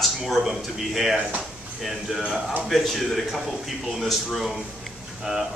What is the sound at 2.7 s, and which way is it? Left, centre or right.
A man's voice, centre.